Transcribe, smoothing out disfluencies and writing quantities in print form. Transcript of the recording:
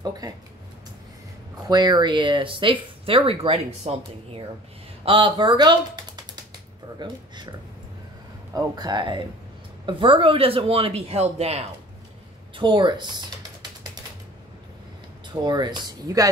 Okay. Aquarius. They're regretting something here. Virgo. Virgo? Sure. Okay. Virgo doesn't want to be held down. Taurus. Taurus. You guys